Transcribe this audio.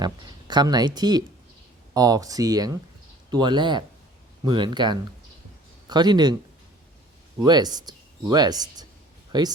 ครับคำไหนที่ออกเสียงตัวแรกเหมือนกัน ข้อที่ 1 west west ข้อที่